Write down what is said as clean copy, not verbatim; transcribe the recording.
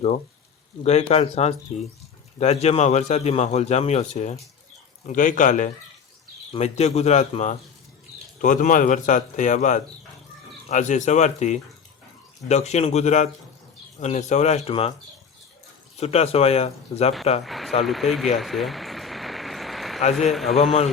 ગઈકાલ સાંજથી રાજ્યમાં વરસાદી માહોલ જામ્યો છે. ગઈકાલે મધ્ય ગુજરાતમાં ધોધમાર વરસાદ થયા બાદ આજે સવારથી દક્ષિણ ગુજરાત અને સૌરાષ્ટ્રમાં છૂટાછવાયા ઝાપટા ચાલુ થઈ ગયા છે. આજે હવામાન.